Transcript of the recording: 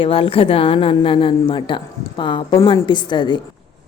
తేవాలి కదా అని అన్నాను అనమాట. పాపం అనిపిస్తుంది.